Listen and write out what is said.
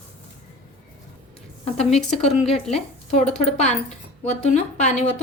आता मिक्स करून घेतले. थोडं थोडं पाणी वतून.